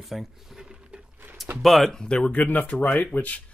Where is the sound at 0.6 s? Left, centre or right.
Right.